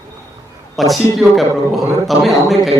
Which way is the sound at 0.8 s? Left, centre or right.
Centre.